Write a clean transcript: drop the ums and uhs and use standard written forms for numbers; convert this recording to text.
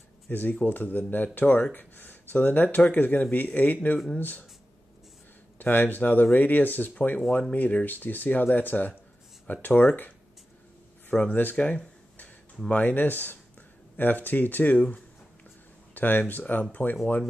Is equal to the net torque. So the net torque is going to be 8 newtons times, now the radius is 0.1 meters. Do you see how that's a torque from this guy? Minus Ft2 times 0.1